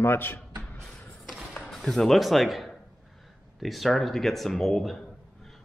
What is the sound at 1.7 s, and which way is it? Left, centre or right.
A man's voice, centre.